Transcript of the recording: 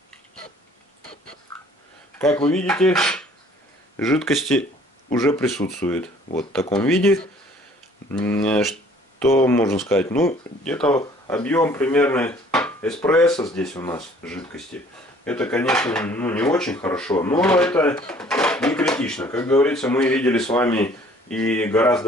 Как вы видите, жидкости уже присутствует вот в таком виде. Что можно сказать? Ну, где-то объем примерно эспрессо здесь у нас жидкости. Это, конечно, ну, не очень хорошо, но это не критично. Как говорится, мы видели с вами и гораздо